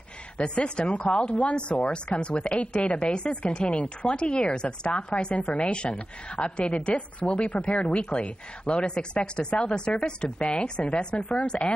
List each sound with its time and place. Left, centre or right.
0.7 s speech: left